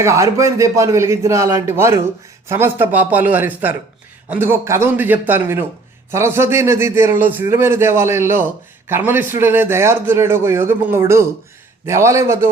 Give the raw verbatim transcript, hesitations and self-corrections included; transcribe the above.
ఆరిపోయిన దీపాన్ని వెలిగించిన అలాంటి వారు సమస్త పాపాలు హరిస్తారు. అందుకు ఒక కథ ఉంది, చెప్తాను విను. సరస్వతీ నదీ తీరంలో శిథిలమైన దేవాలయంలో కర్మనిష్ఠుడనే దయార్ద్రుడు ఒక యోగి పుంగవుడు దేవాలయం వద్ద.